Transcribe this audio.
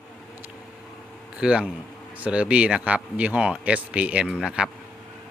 เครื่อง Slurpee นะครับ ยี่ห้อ SPM นะครับ